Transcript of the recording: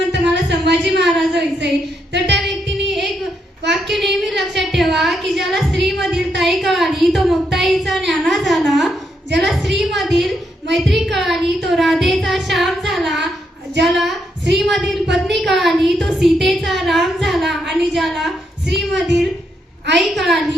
म्हणतं मला संभाजी महाराज व्हायचंय, तर त्या व्यक्तीने एक वाक्य नेहमी लक्षात ठेवा की ज्याला स्त्रीमधील ताई कळाली तो मुक्ताईचा ज्ञाना झाला, ज्याला स्त्रीमधील मैत्री कळाली तो राधेचा श्याम झाला, ज्याला स्त्रीमधील पत्नी कळाली तो सीतेचा राम झाला आणि ज्याला स्त्रीमधील आई कळाली.